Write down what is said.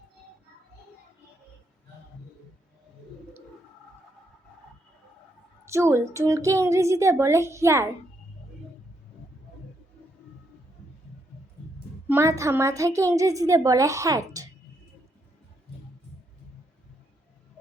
চুল, চুলকে ইংরেজিতে বলে হেয়ার। মাথা, মাথাকে ইংরেজিতে বলে হ্যাট।